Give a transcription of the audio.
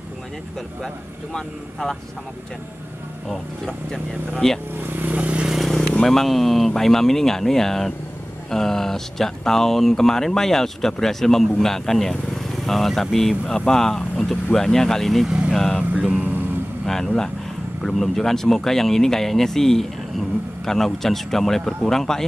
Bunganya juga lebat, cuman kalah sama hujan. Oh, gitu. Curah hujan ya terlalu. Iya. Memang Pak Imam ini nganu ya, sejak tahun kemarin Pak ya sudah berhasil membungakan ya. Tapi apa untuk buahnya kali ini belum nganu lah, belum menunjukkan. Semoga yang ini kayaknya sih karena hujan sudah mulai berkurang Pak ya.